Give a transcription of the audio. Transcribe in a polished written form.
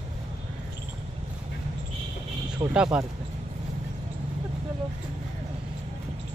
छोटा पार्क है।